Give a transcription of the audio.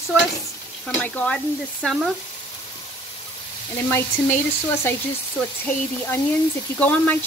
Sauce from my garden this summer. And in my tomato sauce, I just saute the onions. If you go on my